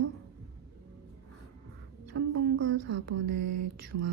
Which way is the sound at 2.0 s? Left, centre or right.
Right.